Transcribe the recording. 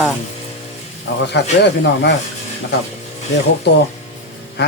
เอาคักๆเด้อพี่น้องนะ นะครับ เลขหกตัว